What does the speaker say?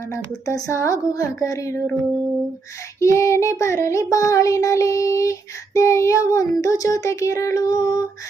ನಗುತ್ತ ಸಾಗು ಹಗಲಿರುಳು. ಏನೇ ಬರಲಿ ಬಾಳಿನಲಿ, ಧ್ಯೇಯ ಒಂದು ಜೊತೆಗಿರಲು.